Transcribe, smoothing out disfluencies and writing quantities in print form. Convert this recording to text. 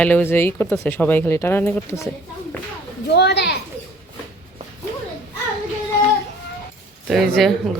তাহলে ওই যে ই করতেছে, সবাই খালি টানাটানি করতেছে। তো এই যে।